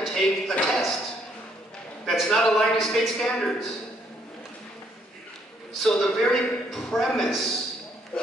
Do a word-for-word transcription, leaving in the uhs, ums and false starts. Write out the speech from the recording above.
Take a test that's not aligned to state standards. So the very premise.